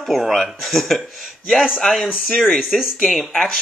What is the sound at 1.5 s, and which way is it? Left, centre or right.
Speech, centre.